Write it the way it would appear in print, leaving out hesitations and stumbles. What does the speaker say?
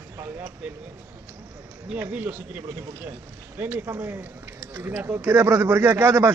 Παλαιά ταινία. Μία δήλωση, κύριε Πρωθυπουργέ. Δεν είχαμε τη δυνατότητα. Κύριε Πρωθυπουργέ, κάντε μας.